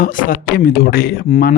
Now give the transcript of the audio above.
സത്യം ഇതോടെ.